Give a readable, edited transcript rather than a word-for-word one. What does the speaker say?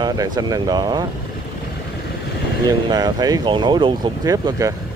Đèn xanh đèn đỏ. Nhưng mà thấy còn nối đuôi khủng khiếp nữa kìa.